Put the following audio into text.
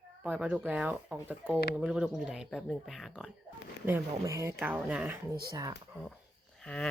ปล่อยปลาดุกแล้วออกจากกรงไม่รู้ปลาดุกอยู่ไหนแป๊บหนึ่งไปหาก่อน แม่บอกไม่ให้เกานะนี่สาว หา